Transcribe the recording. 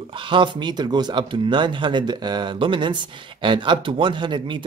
Half meter goes up to 900 luminance, and up to 100 meter.